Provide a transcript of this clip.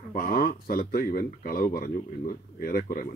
അപ്പോൾ ആ സ്ഥലത്ത് ഇവൻ കളവ് പറഞ്ഞു എന്ന് ഏറെക്കുറെ.